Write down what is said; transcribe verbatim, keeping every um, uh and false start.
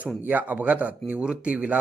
या अपघातात निवृत्ती विलास.